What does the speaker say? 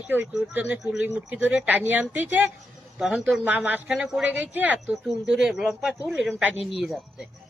ওই তোর জন্য চুলি মুটকি ধরে টানিয়ে আনতেছে, তখন তোর মা মাঝখানে পড়ে গেছে আর তোর চুল ধরে লম্বা চুল এরকম টানিয়ে নিয়ে যাচ্ছে।